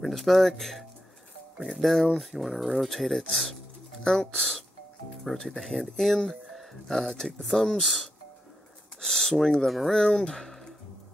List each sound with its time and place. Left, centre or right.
0.1 s speech: centre
4.0 s speech: centre
4.4 s speech: centre
9.0 s speech: centre
9.9 s speech: left